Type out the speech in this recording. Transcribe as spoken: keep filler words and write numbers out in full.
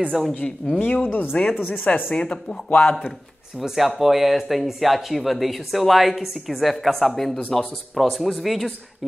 Divisão de mil duzentos e sessenta por quatro. Se você apoia esta iniciativa, deixe o seu like. Se quiser ficar sabendo dos nossos próximos vídeos,